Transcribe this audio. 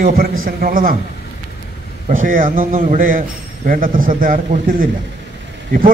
Operating centre ഉള്ളതാണ്. പക്ഷേ അന്നൊന്നും ഇവിടെ വേണ്ടത്ര ശ്രദ്ധ ആരും കൊടുത്തിരുന്നില്ല. ഇപ്പോൾ.